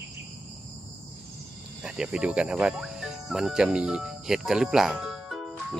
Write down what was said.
เดี๋ยวไปดูกันครับว่า มันจะมีเห็ดกันหรือเปล่า